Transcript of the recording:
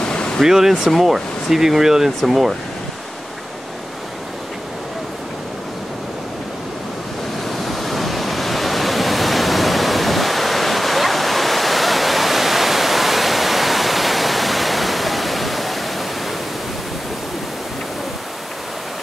Reel it in some more. See if you can reel it in some more.